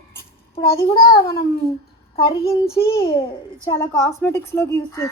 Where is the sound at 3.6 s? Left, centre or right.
Centre.